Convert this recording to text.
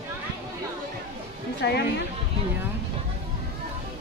Ini sayang ya. Iya.